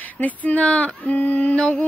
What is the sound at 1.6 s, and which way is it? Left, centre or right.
Speech, left.